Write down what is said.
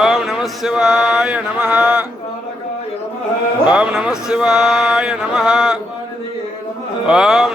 ఓం నమః శివాయ నమః. ఓం నమః శివాయ నమః. ఓం.